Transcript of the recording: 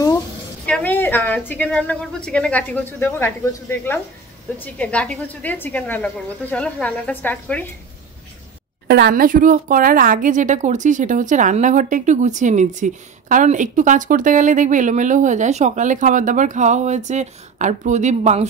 আমি চিকেন রান্না করবো, চিকেনে গাটি কচু দেবো, গাটি কচু দেখলাম তো চিকেন গাটি কচু দিয়ে চিকেন রান্না করবো। তো চলো রান্নাটা স্টার্ট করি। রান্না শুরু করার আগে যেটা করছি সেটা হচ্ছে রান্নাঘরটা একটু গুছিয়ে নিচ্ছি, কারণ একটু কাজ করতে গেলে দেখবে এলোমেলো হয়ে যায়। সকালে খাবার দাবার খাওয়া হয়েছে, আর প্রদীপ মাংস।